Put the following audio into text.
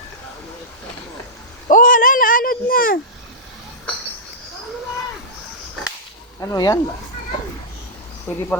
Oh, hala, naanod na. Ano yan? Pwede pala.